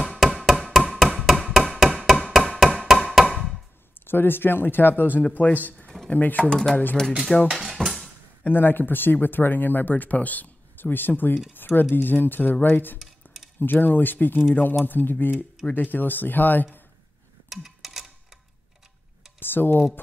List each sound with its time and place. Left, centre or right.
0.2 s a sound: centre
1.5 s hammer: centre
2.9 s a sound: centre
4.0 s speech: left
6.5 s speech: centre
7.4 s cutlery: centre
8.5 s speech: left
17.5 s music: centre
19.4 s speech: left